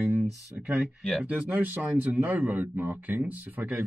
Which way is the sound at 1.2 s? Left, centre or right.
Right.